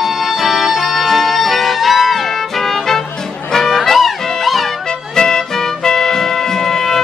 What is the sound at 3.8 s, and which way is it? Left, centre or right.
Music, centre.